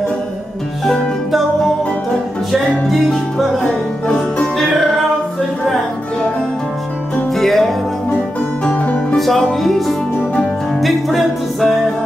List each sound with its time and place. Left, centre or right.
3.1 s music: centre
7.3 s music: centre
8.7 s music: left
9.1 s music: centre